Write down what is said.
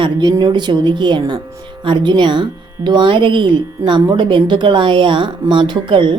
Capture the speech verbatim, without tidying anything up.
അർജുനനോട് ചോദിക്കുകയാണ്, അർജുന, ദ്വാരകയിൽ നമ്മുടെ ബന്ധുക്കളായ മധുക്കൾ.